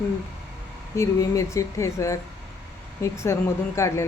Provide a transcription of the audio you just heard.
हिरवी मिरची ठेचा मिक्सरमधून काढलेला.